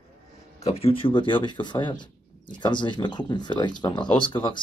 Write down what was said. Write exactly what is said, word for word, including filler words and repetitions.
Gab YouTuber, die habe ich gefeiert. Ich kann sie nicht mehr gucken, vielleicht weil man rausgewachsen.